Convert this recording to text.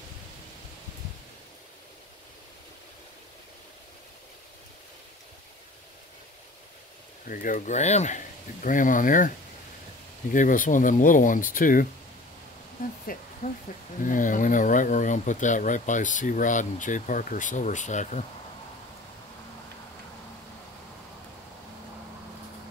There you go, Graham. Get Graham on there. He gave us one of them little ones too. That fit perfectly. Yeah, we know right where we're going to put that, right by C-Rod and J. Parker Silver Stacker.